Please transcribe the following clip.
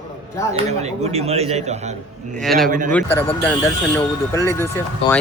એને ઓલી ગુડી મળી જાય તો સારું. એને ગુડ. તારા બગદાણા દર્શન ને એવું બધું કરી લીધું છે. તો.